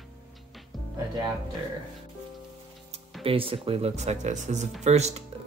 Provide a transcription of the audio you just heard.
Adapter. Basically looks like this. This is the first